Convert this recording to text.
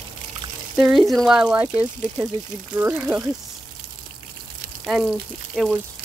The reason why I like it is because it's gross. And it was